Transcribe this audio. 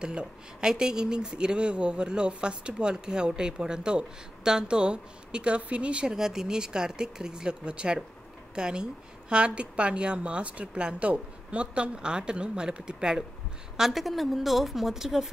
అయితే ఇన్నింగ్స్ 20 ఓవర్లో ఫస్ట్ బాల్కి అవుట్ అయిపోవడంతో దాంతో ఇక ఫినిషర్గా దినేష్ కార్తిక్ క్రీజ్లోకి వచ్చాడు. కానీ హార్దిక్ పాండ్యా మాస్టర్ ప్లాన్తో మొత్తం ఆటను మలుపు తిప్పాడు. అంతకన్నా ముందు మొదటగా